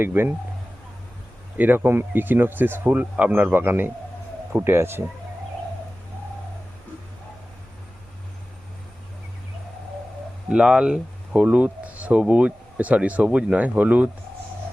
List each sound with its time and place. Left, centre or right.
0.0 s speech: right
1.5 s speech: right
10.5 s speech: centre